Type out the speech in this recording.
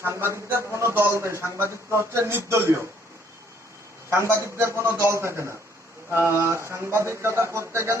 সাংবাদিকদের কোনো দল নেই, সাংবাদিকরা হচ্ছে নির্দলীয়, সাংবাদিকদের কোনো দল থাকে না। সাংবাদিকতা করতে গেলে।